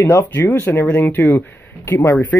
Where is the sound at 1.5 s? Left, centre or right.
Left.